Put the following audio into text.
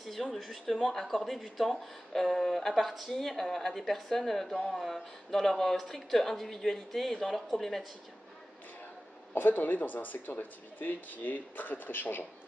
De justement accorder du temps à partie à des personnes dans leur stricte individualité et dans leurs problématiques? En fait, on est dans un secteur d'activité qui est très très changeant.